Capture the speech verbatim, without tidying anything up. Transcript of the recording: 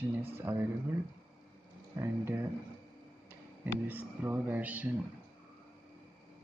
Is available, and uh, in this pro version.